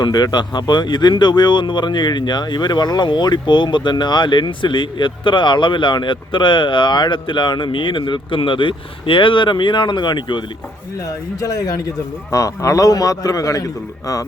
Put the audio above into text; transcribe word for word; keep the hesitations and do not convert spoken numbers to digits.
ഉണ്ട് കേട്ടോ. അപ്പോൾ ഇതിന്റെ ഉപയോഗം എന്ന് പറഞ്ഞു കഴിഞ്ഞാൽ, ഇവർ വള്ളം ഓടി പോകുമ്പോൾ തന്നെ ആ ലെൻസിൽ എത്ര അളവിലാണ്, എത്ര ആഴത്തിലാണ് മീൻ നിൽക്കുന്നത്, ഏത് തരം മീനാണെന്ന് കാണിക്കുമോ അതിൽ? ഇല്ല, ഇഞ്ചളവേ കാണിക്കത്തുള്ളൂ. ആ, അളവ് മാത്രമേ കാണിക്കത്തുള്ളൂ. ആ.